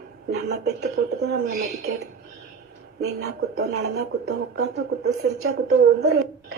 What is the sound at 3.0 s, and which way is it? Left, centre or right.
Speech, right.